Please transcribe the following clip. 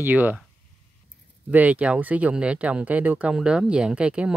Dừa. Về chậu sử dụng để trồng cây đu công đốm dạng cây kéo.